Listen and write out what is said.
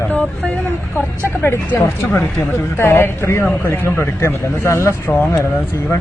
Top 5 നമുക്ക് കുറച്ചൊക്കെ predict ചെയ്യാൻ കുറച്ച് പ്രെഡിക്റ്റ് ചെയ്യാൻ പറ്റും. പക്ഷേ ടോപ്പ് 3 നമുക്ക് ഒരിക്കലും പ്രെഡിക്റ്റ് ചെയ്യാൻ പറ്റില്ല. എന്ന് വെച്ചാൽ നല്ല സ്ട്രോങ് ആയിരുന്നു. എന്ന് വെച്ചാൽ ഈവൻ.